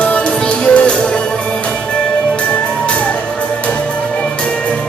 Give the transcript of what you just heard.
For you.